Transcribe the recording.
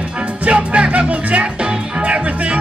Jump back, Uncle Jack. Everything.